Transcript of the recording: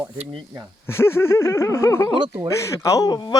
เทคนิคไง คนละตัวแล้ว เอา